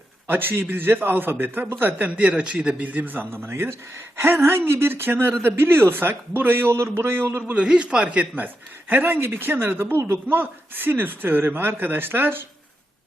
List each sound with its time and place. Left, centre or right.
0.3 s a man's voice: right
7.5 s speech: centre; by 12.5 s right